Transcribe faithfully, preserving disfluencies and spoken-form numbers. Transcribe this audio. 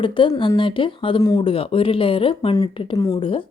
കൊടുത്ത് നന്നായിട്ട് അത് മൂടുക. ഒരു ലെയർ മണ്ണിട്ടിട്ട് മൂടുക.